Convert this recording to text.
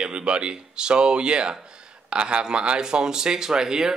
Everybody. So yeah, I have my iPhone 6 right here.